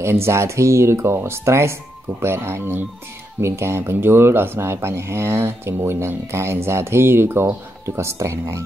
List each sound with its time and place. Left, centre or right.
0.0 s speech: right